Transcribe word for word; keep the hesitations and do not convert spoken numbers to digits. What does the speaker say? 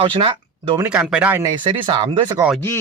เอาชนะโดมินิกันไปได้ในเซตที่ สาม ด้วยสกอร์